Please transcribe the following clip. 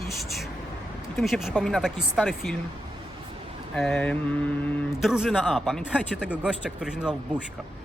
Iść. I tu mi się przypomina taki stary film Drużyna A. Pamiętajcie tego gościa, który się nazywał Buźka.